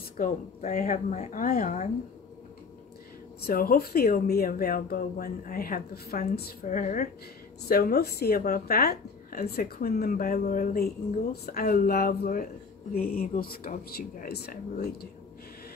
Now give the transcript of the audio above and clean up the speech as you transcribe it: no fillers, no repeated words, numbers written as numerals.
Sculpt that I have my eye on. So hopefully it'll be available when I have the funds for her. So we'll see about that. It's a Quinlan by Laura Lee Ingalls. I love Laura Lee Ingalls sculpts, you guys. I really do.